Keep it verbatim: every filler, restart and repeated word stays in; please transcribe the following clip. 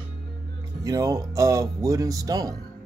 you know, of wood and stone.